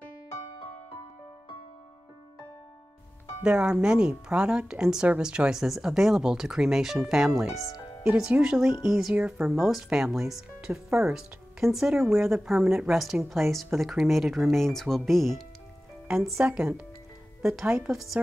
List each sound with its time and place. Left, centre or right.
3.4 s speech: centre
8.1 s speech: centre
9.1 s speech: centre
9.5 s speech: centre
16.4 s speech: centre